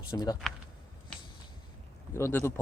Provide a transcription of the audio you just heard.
없습니다. 이런데도.